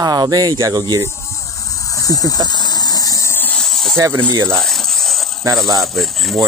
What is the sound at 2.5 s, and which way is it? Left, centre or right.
Engine, left.